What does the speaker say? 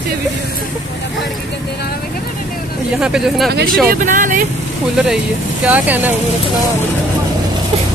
यहाँ पे जो है ना अभी शॉप बना ले खुल रही है। क्या कहना है उन्होंने सुना।